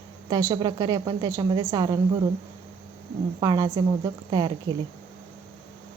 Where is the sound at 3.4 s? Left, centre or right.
Centre.